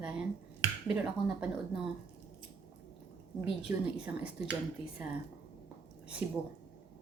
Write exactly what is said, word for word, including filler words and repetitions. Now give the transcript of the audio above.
Bayan, meron akong napanood na video ng isang estudyante sa Cebu.